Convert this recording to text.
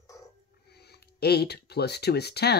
8 plus 2 is 10.